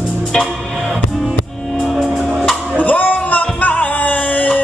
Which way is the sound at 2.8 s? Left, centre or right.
Left.